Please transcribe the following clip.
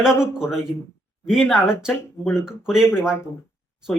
செலவு குறையும், வீண் அலைச்சல் உங்களுக்கு குறையக்கூடிய வாய்ப்பு உண்டு. ஸோ.